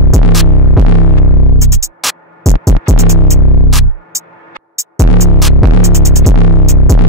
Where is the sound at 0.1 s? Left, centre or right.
Centre.